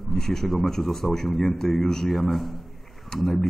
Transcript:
Dzisiejszego meczu został osiągnięty. Już żyjemy najbliższym.